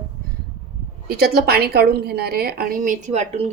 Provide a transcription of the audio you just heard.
तिच्यातलं पाणी काढून घेणार आहे आणि मेथी वाटून.